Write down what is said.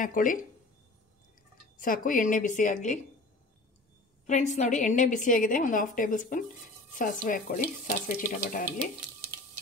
ಹಾಕ್ಕೊಳ್ಳಿ, ಸಾಕು. ಎಣ್ಣೆ ಬಿಸಿ ಆಗಲಿ. ಫ್ರೆಂಡ್ಸ್ ನೋಡಿ, ಎಣ್ಣೆ ಬಿಸಿಯಾಗಿದೆ. ಒಂದು half table spoon ಸಾಸಿವೆ ಹಾಕ್ಕೊಳ್ಳಿ. ಸಾಸಿವೆ ಚಿಟಪಟ ಆಗಲಿ.